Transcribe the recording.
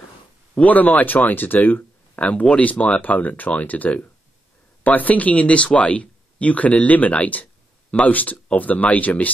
What am I trying to do and what is my opponent trying to do? By thinking in this way, you can eliminate most of the major mistakes.